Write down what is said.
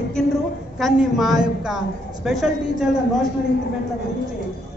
ఎక్కిండ్రు. కానీ మా యొక్క స్పెషల్ టీచర్ల నోషనల్ ఇంక్రిమెంట్ల గురించి.